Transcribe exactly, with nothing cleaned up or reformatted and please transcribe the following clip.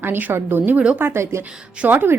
आणि शॉर्ट दोन्ही व्हिडिओ पाहता येतील. शॉर्ट.